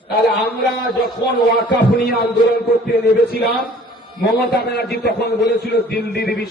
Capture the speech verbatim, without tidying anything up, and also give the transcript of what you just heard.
তাহলে আমরা যখন ওয়াকাফ নিয়ে আন্দোলন করতে নেমেছিলাম, মমতা ব্যানার্জি তখন বলেছিল দিল্লির।